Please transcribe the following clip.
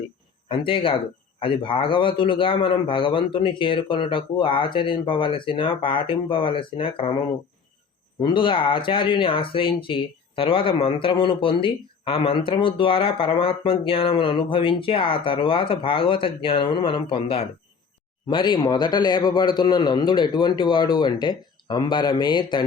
అంతేకాదు, అది భాగవతులుగా మనం భగవంతుని చేరుకొనుటకు ఆచరింపవలసిన పాటింపవలసిన క్రమము. ముందుగా ఆచార్యుని ఆశ్రయించి తరువాత మంత్రమును పొంది ఆ మంత్రము ద్వారా పరమాత్మ జ్ఞానమును అనుభవించి ఆ తరువాత భాగవత జ్ఞానమును మనం పొందాలి. మరి మొదట లేపబడుతున్న నందుడు ఎటువంటి వాడు అంటే అంబరమే.